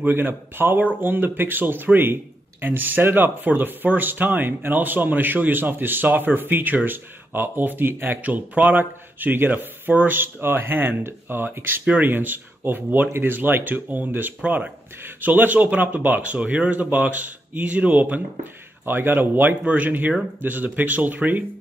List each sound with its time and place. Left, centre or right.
0.0 s speech: right
15.0 s speech: right
18.9 s speech: right
19.6 s speech: right